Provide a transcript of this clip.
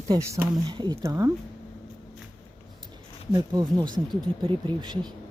Те ж саме і там. Ми повносимо туди перепрівший.